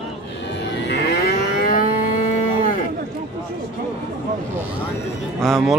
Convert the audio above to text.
Mol.